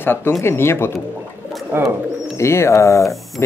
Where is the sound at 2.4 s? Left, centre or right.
Left.